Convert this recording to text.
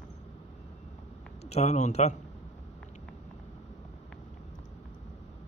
تعال هون، تعال.